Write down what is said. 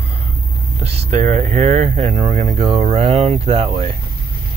Just stay right here and we're gonna go around that way.